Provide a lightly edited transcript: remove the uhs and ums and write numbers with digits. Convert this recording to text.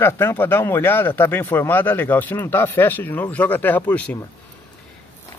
A tampa, dá uma olhada, tá bem formada, legal. Se não tá, fecha de novo, joga a terra por cima.